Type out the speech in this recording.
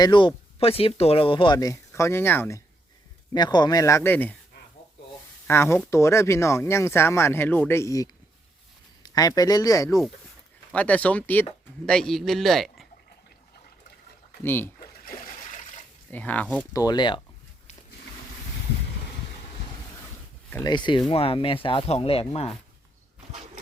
ได้ลูกพ่อ10ตัวแล้วบ่พ่อนี่เขายาวๆนี่ แม่คอแม่รักได้นี่ ห้าหกตัว ห้าหกตัวเด้อพี่น้องยังสามารถให้ลูกได้อีก ให้ไปเรื่อยๆลูก ว่าแต่สมติดได้อีกเรื่อยๆนี่ ได้ห้าหกตัวแล้ว ก็เลยซื้องัวแม่สาวทองแรกมา